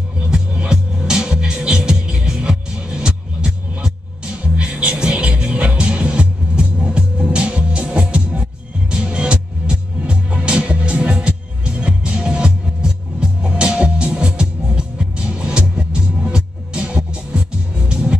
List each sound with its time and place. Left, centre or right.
0.2 s music: right